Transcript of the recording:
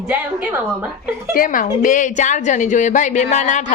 જાય એમ કેમ આવું આમાં? કેમ આવું? બે ચાર જણી જોઈએ ભાઈ, બે માં ના.